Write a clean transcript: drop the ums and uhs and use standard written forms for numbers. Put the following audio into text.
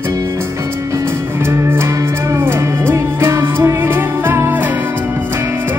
We can't really matter.